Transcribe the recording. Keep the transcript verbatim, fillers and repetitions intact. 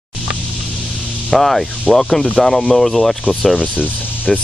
Hi, welcome to Donald Miller's Electrical Services. This